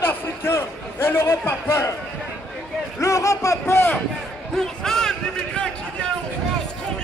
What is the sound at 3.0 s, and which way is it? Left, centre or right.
Speech, left.